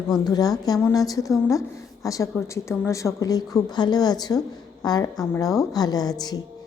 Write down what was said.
বন্ধুরা, কেমন আছো তোমরা? আশা করছি তোমরা সকলেই খুব ভালো আছো আর আমরাও ভালো আছি।